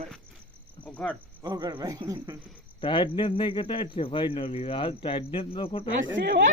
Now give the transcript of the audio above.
ઓઘડ. ઓઘડ ભાઈ. ટાઈટનેસ નહીં કે ટાઈટ છે ફાઇનલી. આ ટાઈટનેસ નો ખોટો.